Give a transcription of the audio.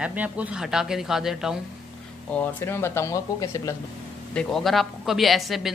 मैं आपको हटा के दिखा देता हूँ और फिर मैं बताऊँगा आपको कैसे प्लस। देखो अगर आपको कभी ऐसे